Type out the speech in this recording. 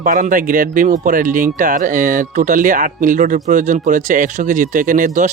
বারান্দায় grade beam উপরের লিঙ্কটার totally 8 মিলি রডের প্রয়োজন পড়েছে 100 কেজি। তো এখানে 10